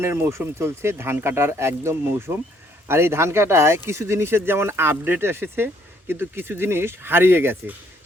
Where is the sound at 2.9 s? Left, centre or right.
Right.